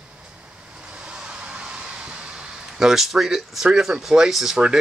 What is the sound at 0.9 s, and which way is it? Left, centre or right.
Vehicle, centre.